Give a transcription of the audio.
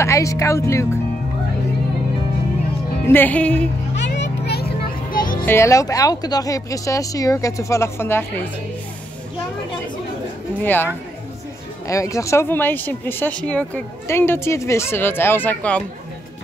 Ijskoud, Luc. Nee. En we kregen nog deze. En jij loopt elke dag in je prinsessenjurk en toevallig vandaag niet. Jammer dat ze het Ja. En ik zag zoveel meisjes in prinsessenjurken. Ik denk dat die het wisten dat Elsa kwam.